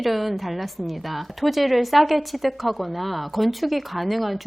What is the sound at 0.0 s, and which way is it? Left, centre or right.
A woman's voice, centre.